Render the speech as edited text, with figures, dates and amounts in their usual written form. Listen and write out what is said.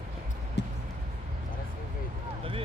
Зараз ви вийдете.